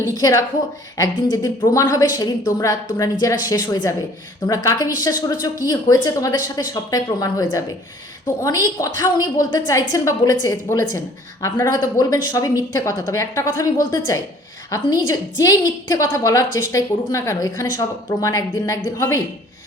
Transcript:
লিখে রাখো, একদিন যেদিন প্রমাণ হবে সেদিন তোমরা তোমরা নিজেরা শেষ হয়ে যাবে। তোমরা কাকে বিশ্বাস করেছো, কি হয়েছে তোমাদের সাথে, সবটাই প্রমাণ হয়ে যাবে। তো অনেক কথা উনি বলতে চাইছেন বা বলেছেন। আপনারা হয়তো বলবেন সবই মিথ্যে কথা, তবে একটা কথা আমি বলতে চাই, আপনি যেই মিথ্যে কথা বলার চেষ্টাই করুক না কেন, এখানে সব প্রমাণ একদিন না একদিন হবেই।